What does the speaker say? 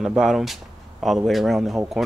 The bottom, all the way around the whole corner.